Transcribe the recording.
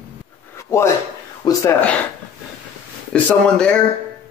What? What's that? Is someone there?